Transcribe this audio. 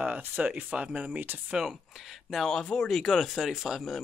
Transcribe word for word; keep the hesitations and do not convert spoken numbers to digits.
thirty-five millimeter film. Now I've already got a thirty-five millimeter.